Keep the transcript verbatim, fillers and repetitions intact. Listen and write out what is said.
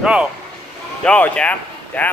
Vô. Vô chạm, chạm.